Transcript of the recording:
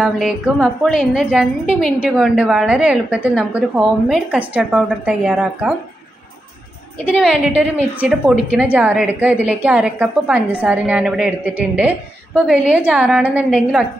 അസ്സലാമലൈക്കും. അപ്പോൾ ഇന്ന് 2 മിനിറ്റ് കൊണ്ട് വളരെ എളുപ്പത്തിൽ നമുക്കൊരു home made custard powder തയ്യാറാക്കാം. ഇതിന് വേണ്ടിയിട്ടൊരു മിക്സിയുടെ പൊടിക്കണ ജാർ എടുക്കുക. ഇതിലേക്ക് അരക്കപ്പ് പഞ്ചസാര ഞാനിവിടെ എടുത്തിട്ടുണ്ട്. ഇപ്പോൾ വലിയ ജാറാണെന്നുണ്ടെങ്കിൽ ഒറ്റ